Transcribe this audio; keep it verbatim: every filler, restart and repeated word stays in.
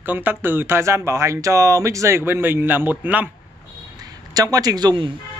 Công tắc từ, thời gian bảo hành cho mic dây của bên mình là một năm. Trong quá trình dùng.